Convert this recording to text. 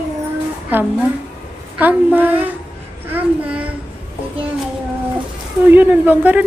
ಅಮ್ಮ, ಅಮ್ಮ. ಅಯ್ಯೋ, ನನ್ನ ಬಂಗಾರ.